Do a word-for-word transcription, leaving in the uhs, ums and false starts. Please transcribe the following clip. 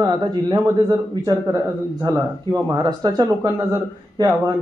आता जिल्ह्यामध्ये जर विचार करा झाला किंवा महाराष्ट्राच्या लोकांना जर हे आवाहन.